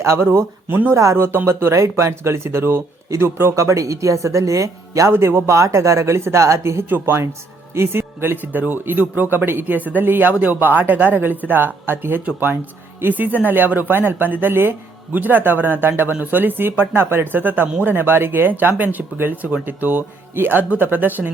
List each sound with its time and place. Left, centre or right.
0.0 s speech: right
0.7 s a man's voice: right
0.9 s speech: right
5.1 s speech: right
5.5 s speech: right
6.8 s a man's voice: right
17.3 s a man's voice: right